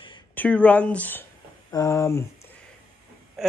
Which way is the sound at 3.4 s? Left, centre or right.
Centre.